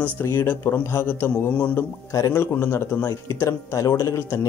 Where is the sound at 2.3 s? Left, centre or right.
Left.